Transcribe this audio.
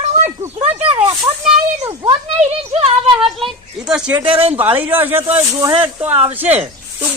ઢુકડો તો રહેતો જ નહીં, ઊભો જ નહીં રહીને શું આવે હટ લઈને? એ તો શેઠે રહીને ભાળી રહ્યો છે, તો જોહે તો આવશે. તું.